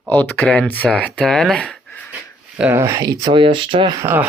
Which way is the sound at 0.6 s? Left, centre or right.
Left.